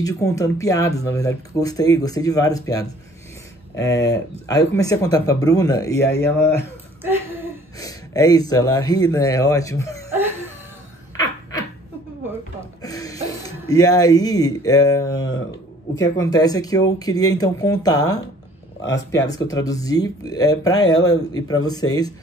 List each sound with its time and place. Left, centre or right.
0.0 s speech: centre
6.0 s speech: left
7.0 s a sound: centre
7.8 s speech: centre
12.8 s speech: centre
18.8 s speech: left
19.1 s speech: centre